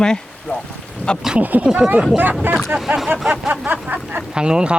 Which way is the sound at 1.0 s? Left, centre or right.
Left.